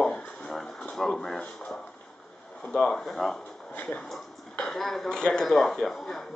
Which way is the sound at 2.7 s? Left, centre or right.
Centre.